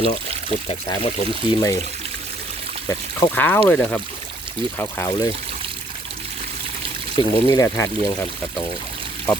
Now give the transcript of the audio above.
เนาะขุดจากสายมาถมทีใหม่ แบบขาวๆเลยนะครับสีขาวๆเลย ซึ่งบ่มีแร่ธาตุเอียงครับก็ต้องปรับ